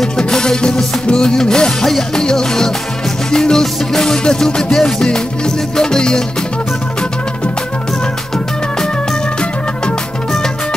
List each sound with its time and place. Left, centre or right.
0.2 s music: centre